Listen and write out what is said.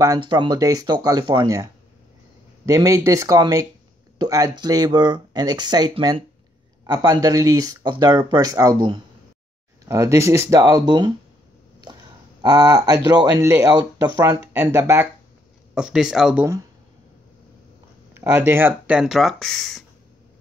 Band from Modesto, California. They made this comic to add flavor and excitement upon the release of their first album. This is the album. I draw and lay out the front and the back of this album. They have 10 tracks.